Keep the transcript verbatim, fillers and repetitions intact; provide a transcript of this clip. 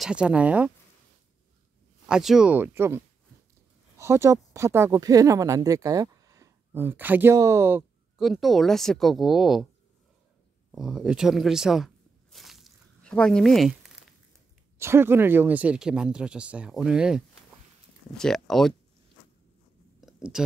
차잖아요. 아주 좀 허접하다고 표현하면 안 될까요? 어, 가격은 또 올랐을 거고, 어, 저는 그래서 서방님이 철근을 이용해서 이렇게 만들어줬어요. 오늘 이제 어, 저.